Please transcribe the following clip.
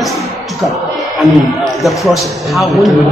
To come. I mean, the process, how when you